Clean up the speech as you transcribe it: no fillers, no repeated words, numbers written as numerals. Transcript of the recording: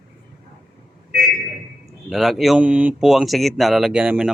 Yung puwang sa gitna, lalagyan namin ng